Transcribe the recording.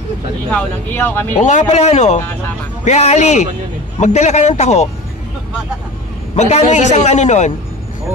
Ihaw, nag-ihaw kami. O nga pala ano, Kuya Ali, magdala ka ng taho. Magkano yung isang ano nun?